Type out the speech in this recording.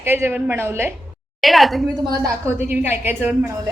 काय जेवण बनवलंय आता की मी तुम्हाला दाखवते की मी काय काय जेवण बनवलंय.